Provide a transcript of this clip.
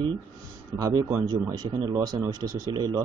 কীভাবে কনজিউম হয়, সেখানে loss and wastage ছিল। এই লস।